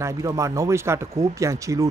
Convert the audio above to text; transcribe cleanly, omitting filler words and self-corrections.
နိုင်ပြီးတော့မှ Norwich ကတဂိုးပြန်ချေလို့